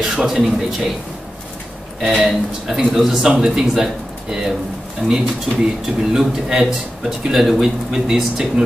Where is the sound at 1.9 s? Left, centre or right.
Centre.